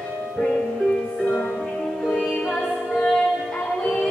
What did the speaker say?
Bringing something we must learn, and we.